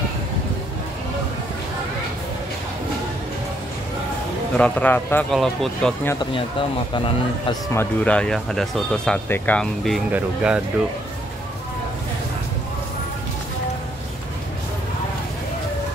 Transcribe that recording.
Rata-rata kalau food courtnya ternyata makanan khas Madura ya. Ada soto sate kambing, gado-gado.